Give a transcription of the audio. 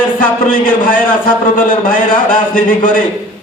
ছাত্রলীগের ভাইয়েরা, ছাত্র দলের ভাইয়েরা রাজনীতি করে।